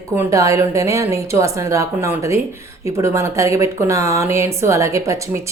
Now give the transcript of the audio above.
ఎక్కువ ఉంటే ఆయిల్ ఉంటేనే నీచు వాసన రాకుండా ఉంటుంది. ఇప్పుడు మనం తరిగి పెట్టుకున్న ఆనియన్స్ అలాగే పచ్చిమిర్చి.